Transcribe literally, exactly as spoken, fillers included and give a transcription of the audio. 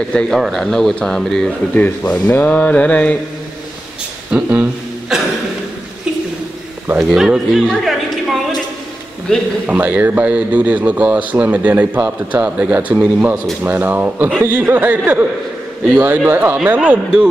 They art. I know what time it is with this. Like, no, that ain't. Mm-mm. Like, it look easy. You keep on with it. Good, good. I'm like, everybody that do this look all slim, and then they pop the top. They got too many muscles, man. I don't. You like, you ain't like, oh man, little dude.